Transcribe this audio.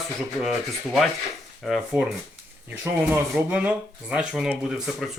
Щоб тестувати форми. Якщо воно зроблено, значить, воно буде все працювати.